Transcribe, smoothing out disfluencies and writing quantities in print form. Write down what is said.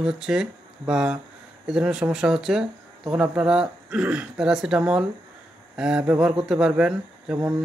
হচ্ছে বা এ ধরনের সমস্যা হচ্ছে, তখন আপনারা প্যারাসিটামল ব্যবহার করতে পারবেন। যেমন।